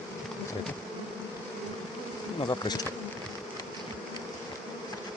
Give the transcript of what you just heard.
Третя. І назад кришечку.